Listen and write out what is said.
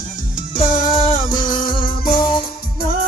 ตาเมื่อมอง